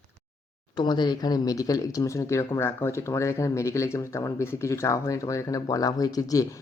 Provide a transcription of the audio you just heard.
তোমাদের এখানে medical examination কীরকম রাখা হয়েছে? তোমাদের এখানে মেডিকেল এক্সামিনেশন তেমন বেশি কিছু চাওয়া হয়নি। তোমাদের এখানে বলা হয়েছে যে